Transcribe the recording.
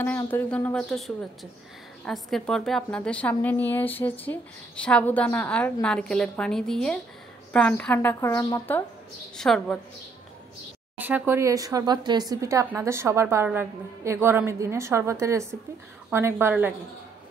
জানাই আন্তরিক ধন্যবাদ ও শুভেচ্ছা। আজকের পর্বে আপনাদের সামনে নিয়ে এসেছি সাবুদানা আর নারকেলের পানি দিয়ে প্রাণ ঠান্ডা করার মতো শরবত। আশা করি এই শরবত রেসিপিটা আপনাদের সবার ভালো লাগবে। এই গরমের দিনে শরবতের রেসিপি অনেক ভালো লাগে।